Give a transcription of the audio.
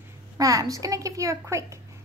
Right, I'm just going to give you a quick